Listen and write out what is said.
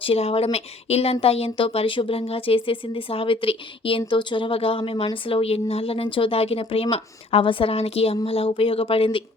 రావడమే ఇల్లంతా ఎంతో పరిశుభ్రంగా చేసేసింది సావిత్రి. ఎంతో చొరవగా ఆమె మనసులో ఎన్నాళ్ల నుంచో దాగిన ప్రేమ అవసరానికి అమ్మలా ఉపయోగపడింది.